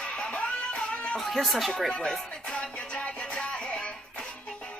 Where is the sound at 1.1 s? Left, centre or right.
Centre.